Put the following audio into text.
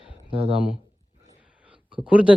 Do domu. Kurde.